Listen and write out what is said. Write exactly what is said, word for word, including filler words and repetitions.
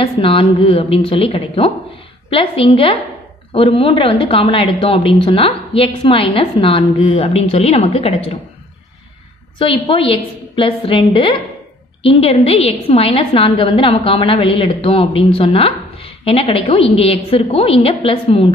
நான்கு அப்படின்னு சொல்லி கிடைக்கும். ப்ளஸ் இங்கே ஒரு மூன்றை வந்து காமனாக எடுத்தோம் அப்படின்னு சொன்னால் எக்ஸ் மைனஸ் நான்கு அப்படின்னு சொல்லி நமக்கு கிடைச்சிரும். ஸோ இப்போது எக்ஸ் ப்ளஸ் ரெண்டு, இங்கேருந்து எக்ஸ் மைனஸ் நான்கை வந்து நம்ம காமனாக வெளியில் எடுத்தோம் அப்படின்னு சொன்னால் என்ன கிடைக்கும்? இங்கே எக்ஸ் இருக்கும், இங்கே ப்ளஸ் மூன்று.